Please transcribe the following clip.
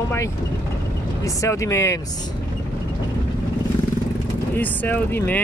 Mas isso é o de menos. Isso é o de menos.